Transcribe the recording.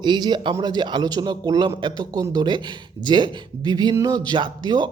এই যে আমরা যে আলোচনা করলাম এতক্ষণ ধরে যে বিভিন্ন জাতীয়